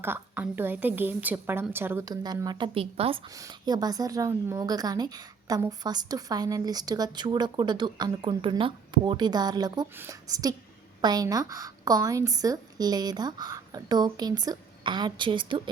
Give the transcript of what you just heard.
అంటూ అయితే గేమ్ చెప్పడం జరుగుతుందన్నమాట బిగ్ బాస్. ఇక బజర్ రౌండ్ మోగగానే తాము ఫస్ట్ ఫైనలిస్ట్గా చూడకూడదు అనుకుంటున్న పోటీదారులకు స్టిక్ పైన కాయిన్స్ లేదా టోకెన్స్ యాడ్ చేస్తూ.